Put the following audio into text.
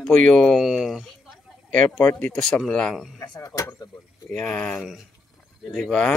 Po yung airport dito sa M'lang. Yan. Di ba?